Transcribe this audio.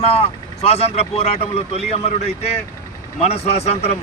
స్వాతంత్ర పోరాటంలో తొలి అమరుడైతే మన స్వాతంత్రం.